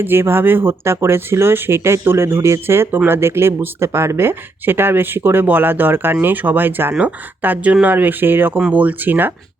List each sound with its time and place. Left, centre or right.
0.0 s speech: right